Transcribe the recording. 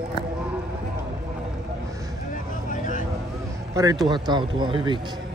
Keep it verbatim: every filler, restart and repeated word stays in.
Pari tuhatta autoa hyvinkin.